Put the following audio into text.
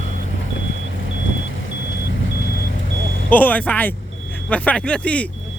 โอ้ ไวไฟ ไวไฟเคลื่อนที่